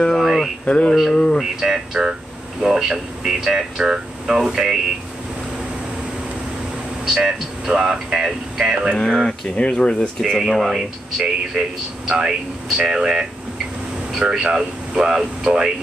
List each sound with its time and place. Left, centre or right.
0.2 s a sound: centre
0.7 s speech: left
1.4 s speech: centre
7.2 s speech: centre
8.9 s speech: centre
10.2 s speech: centre